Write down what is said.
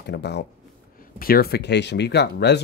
About purification. We've got